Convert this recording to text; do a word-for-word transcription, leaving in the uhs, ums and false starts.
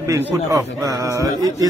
Being put off. Uh, is